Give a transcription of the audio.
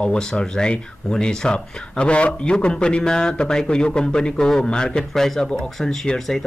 अवसर चाहिँ हुनेछ। अब यो कम्पनीमा तपाईको यो कम्पनीको मार्केट प्राइस अब अक्सन सेयर चाहिँ।